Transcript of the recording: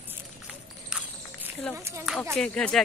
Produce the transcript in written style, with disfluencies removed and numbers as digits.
चलो ओके, घर जा।